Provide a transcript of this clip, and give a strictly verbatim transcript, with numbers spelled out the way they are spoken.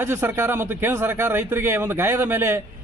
ರಾಜ್ಯ ಸರ್ಕಾರ ಮತ್ತು ಕೇಂದ್ರ ಸರ್ಕಾರ ರೈತರಿಗೆ ಒಂದು ಗಾಯದ ಮೇಲೆ.